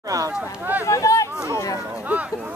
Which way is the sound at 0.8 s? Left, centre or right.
Left.